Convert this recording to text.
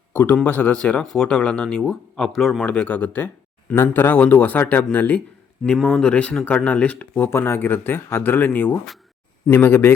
ಕುಟುಂಬ ಸದಸ್ಯರ ಫೋಟೋಗಳನ್ನು ನೀವು ಅಪ್ಲೋಡ್ ಮಾಡಬೇಕಾಗುತ್ತೆ. ನಂತರ ಒಂದು ಹೊಸ ಟ್ಯಾಬ್ನಲ್ಲಿ ನಿಮ್ಮ ಒಂದು ರೇಷನ್ ಕಾರ್ಡ್ನ ಲಿಸ್ಟ್ ಓಪನ್ ಆಗಿರುತ್ತೆ. ಅದರಲ್ಲಿ ನೀವು ನಿಮಗೆ.